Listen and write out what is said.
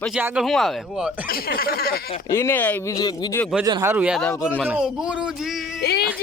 પછી આગળ શું આવે? એને બીજું એક ભજન સારું યાદ આવતું હતું મને. ગુરુજી.